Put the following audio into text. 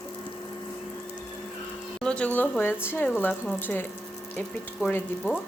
যেগুলো হয়েছে এগুলো এখন হচ্ছে এপিট করে দিব।